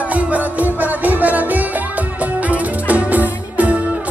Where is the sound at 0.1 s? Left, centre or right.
Right.